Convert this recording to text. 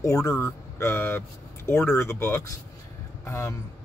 order the books.